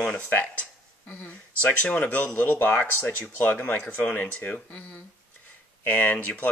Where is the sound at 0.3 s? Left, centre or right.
Left.